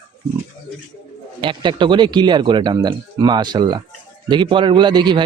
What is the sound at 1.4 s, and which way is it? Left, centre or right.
A man's voice, centre.